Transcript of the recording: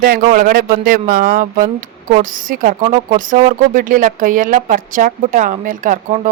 ಹೆಂಗೋ ಒಳಗಡೆ ಬಂದೆ. ಬಂದು ಕೊಡಿಸಿ ಕರ್ಕೊಂಡೋಗಿ ಕೊಡ್ಸೋವರೆಗೂ ಬಿಡಲಿಲ್ಲ, ಕೈಯೆಲ್ಲ ಪರ್ಚಾಕ್ಬಿಟ್ಟ. ಆಮೇಲೆ ಕರ್ಕೊಂಡು.